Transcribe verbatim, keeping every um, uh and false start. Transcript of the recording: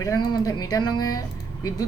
Metre নংয়ের মধ্যে metre নংয়ে বিদ্যুৎ।